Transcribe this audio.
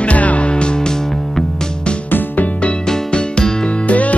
Now.